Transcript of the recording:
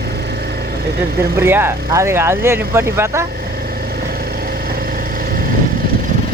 Return திரும்புறியா? அதுலேயே நிப்பாட்டி பார்த்தா.